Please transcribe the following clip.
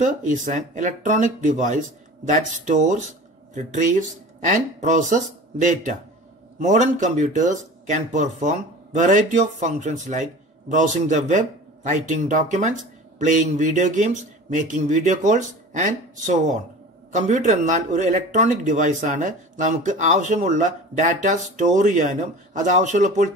Is an electronic device that stores, retrieves and processes data. Modern computers can perform variety of functions like browsing the web, writing documents, playing video games, making video calls and so on. Computer എന്നാൽ ഒരു electronic ഡിവൈസാണ്. നമുക്ക് ആവശ്യമുള്ള data store ചെയ്യാനും അത് ആവശ്യമുള്ളപ്പോൾ.